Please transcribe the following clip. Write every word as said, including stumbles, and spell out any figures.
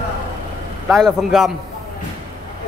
Đây là phần gầm.